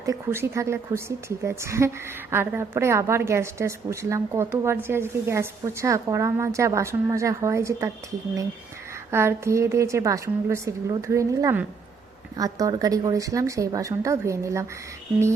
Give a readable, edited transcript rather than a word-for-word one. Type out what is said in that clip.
খুশি থাকলে খুশি, ঠিক আছে। আর তারপরে আবার গ্যাস ট্যাস পুছলাম। কতবার যে আজকে গ্যাস পোছা, কড়া মাজা, বাসন মাজা হয় যে তার ঠিক নেই। আর খেয়ে দিয়ে যে বাসনগুলো সেগুলো ধুয়ে নিলাম, আর তরকারি করেছিলাম সেই বাসনটাও ধুয়ে নিলাম। নিয়ে।